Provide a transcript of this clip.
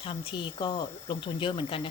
ทำทีก็ลงทุนเยอะเหมือนกันนะ